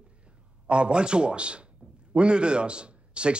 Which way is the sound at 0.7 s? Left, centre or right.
Right.